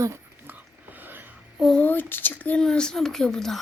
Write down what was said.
O çiçeklerin arasına bakıyor bu da.